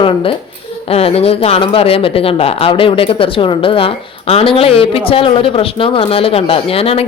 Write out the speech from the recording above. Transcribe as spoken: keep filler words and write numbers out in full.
ഉണ്ട്. നിങ്ങൾക്ക് കാണുമ്പോൾ അറിയാൻ പറ്റും. കണ്ട, അവിടെ ഇവിടെയൊക്കെ തെറിച്ചു പോകുന്നുണ്ട്. ആ ആണുങ്ങളെ ഏൽപ്പിച്ചാലുള്ളൊരു പ്രശ്നം എന്ന് പറഞ്ഞാൽ കണ്ട, ഞാനാണെങ്കിൽ.